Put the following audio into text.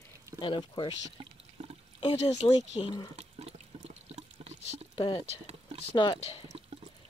And of course, it is leaking, but it's not.